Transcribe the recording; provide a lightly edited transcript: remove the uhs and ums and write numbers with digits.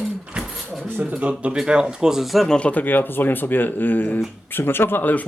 Niestety dobiegają odgłosy z zewnątrz, dlatego ja pozwoliłem sobie przymknąć okno, ale już.